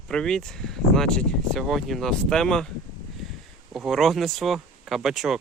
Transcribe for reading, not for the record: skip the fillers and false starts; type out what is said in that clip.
Привіт! Значить, сьогодні у нас тема огородництво кабачок.